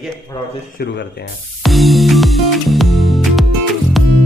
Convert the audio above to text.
ठीक है, फटाफट से शुरू करते हैं।